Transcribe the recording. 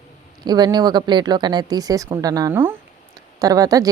ఇవన్నీ ఒక ప్లేట్లోకి అనేది తీసేసుకుంటున్నాను. తర్వాత.